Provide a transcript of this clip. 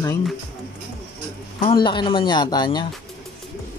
9. Ang laki naman yata niya.